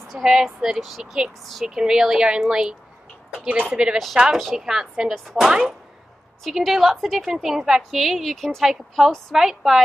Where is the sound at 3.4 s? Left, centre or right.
Right.